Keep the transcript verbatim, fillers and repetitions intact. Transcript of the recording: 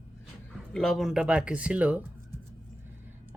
লবণটা বাকি ছিল।